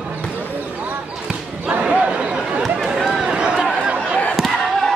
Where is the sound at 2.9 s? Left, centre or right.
Centre.